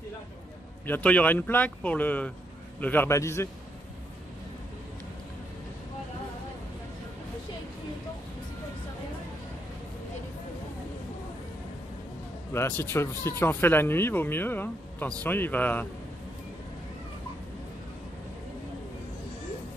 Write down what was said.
Bientôt, il y aura une plaque pour le verbaliser. Bah, si tu en fais la nuit, vaut mieux. Hein. Attention, il va...